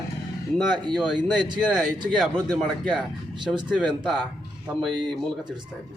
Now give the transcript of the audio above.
ಇನ್ನೂ ಹೆಚ್ಚಿಗೆ ಹೆಚ್ಚಿಗೆ ಅಭಿವೃದ್ಧಿ ಮಾಡೋಕ್ಕೆ ಶ್ರಮಿಸ್ತೀವಿ ಅಂತ ತಮ್ಮ ಈ ಮೂಲಕ ತಿಳಿಸ್ತಾ ಇದ್ದೀವಿ.